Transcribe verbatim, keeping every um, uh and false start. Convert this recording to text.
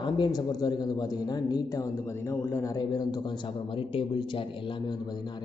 ஆம்பியன்ஸை பொறுத்த வரைக்கும் வந்து பார்த்தீங்கன்னா நீட்டாக வந்து பார்த்தீங்கன்னா உள்ள நிறைய பேர் வந்து உட்காந்து சாப்பிட்ற மாதிரி டேபிள் சேர் எல்லாமே வந்து பார்த்தீங்கன்னா.